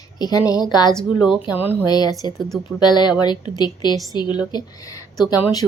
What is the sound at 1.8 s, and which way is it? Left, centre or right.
A woman's voice, centre.